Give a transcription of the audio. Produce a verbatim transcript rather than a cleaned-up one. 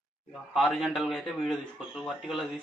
హారిజంటల్గా అయితే వీడియో తీసుకోవచ్చు, వర్టికల్గా.